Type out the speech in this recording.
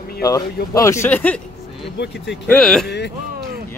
Oh shit. Your boy can take care of it.